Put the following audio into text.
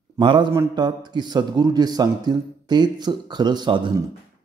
महाराज म्हणतात की सद्गुरू जे सांगतील तेच खरं साधन.